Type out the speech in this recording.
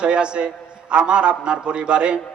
আছে আমার আপনার পরিবারে।